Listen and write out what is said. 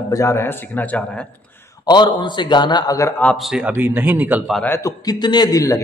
बजा रहे हैं, सीखना चाह रहे हैं और उनसे गाना अगर आपसे अभी नहीं निकल पा रहा है तो कितने दिन लगे?